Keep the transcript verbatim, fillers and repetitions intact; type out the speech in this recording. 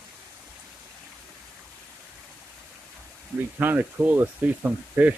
It'd be kind of cool to see some fish.